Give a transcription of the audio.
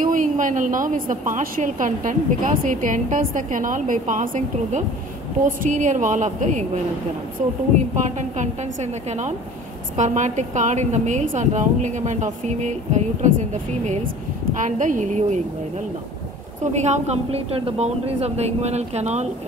Ilioinguinal nerve is the partial content because it enters the canal by passing through the posterior wall of the inguinal canal. So two important contents in the canal, spermatic cord in the males and round ligament of female uterus in the females, and the ilioinguinal nerve. So we have completed the boundaries of the inguinal canal.